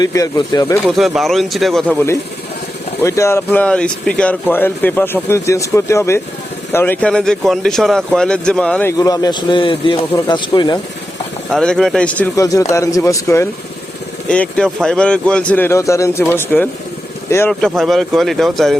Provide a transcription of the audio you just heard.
Repair করতে হবে। প্রথমে 12 ইঞ্চিটার কথা বলি, ওইটার আপনার speaker, coil, paper সব কিছু চেঞ্জ করতে হবে, কারণ এখানে যে কন্ডিশন আর কয়েলের যে মান, এগুলো আমি আসলে দিয়ে কখনো কাজ করি না। আর দেখুন একটা স্টিল কয়েল ছিল 4 ইঞ্চি বস কয়েল, এই একটা ফাইবারের কয়েল ছিল, এটাও 4 ইঞ্চি বস কয়েল, এই আর একটা ফাইবারের কয়েল, এটাও 4।